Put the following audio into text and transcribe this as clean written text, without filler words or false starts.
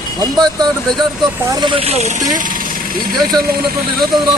1/3 మెజార్టీతో పార్లమెంట్లో ఉండి ఈ దేశంలో ఉన్నటువంటి 29.